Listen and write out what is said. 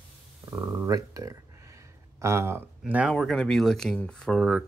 Right there. Now we're going to be looking for